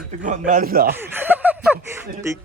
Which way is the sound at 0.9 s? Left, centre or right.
Centre.